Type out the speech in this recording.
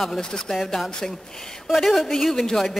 Marvelous display of dancing. Well, I do hope that you've enjoyed.